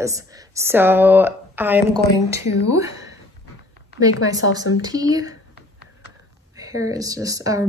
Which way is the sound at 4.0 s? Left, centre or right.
Left.